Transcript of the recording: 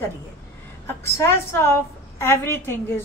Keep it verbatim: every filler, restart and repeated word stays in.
کریے۔ Excess of everything is.